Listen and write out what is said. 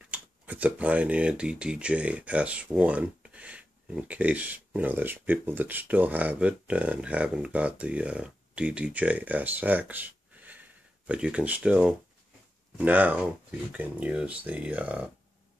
With the Pioneer DDJ-S1, in case, you know, there's people that still have it and haven't got the DDJ-SX, but you can still, now you can use the